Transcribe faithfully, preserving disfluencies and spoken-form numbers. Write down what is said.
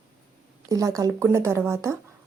ఇలా కలుపుకున్న తర్వాత.